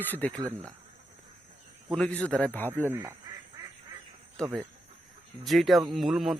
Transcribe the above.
কিছু দেখলেন না, কোনো কিছু দ্বারাই ভাবলেন না। তবে যেটা মূল।